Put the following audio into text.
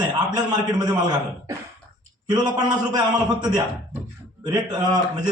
नाही, आपल्याच मार्केटमध्ये माल घालल. किलोला 50 रुपये आम्हाला फक्त द्या रेट, म्हणजे.